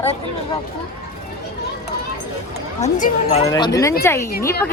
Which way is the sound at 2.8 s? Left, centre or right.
Left.